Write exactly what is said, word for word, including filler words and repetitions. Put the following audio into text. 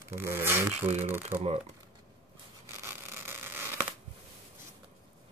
And then eventually it'll come up.